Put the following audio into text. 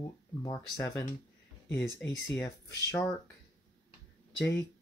Mark 7 is ACF Shark, J.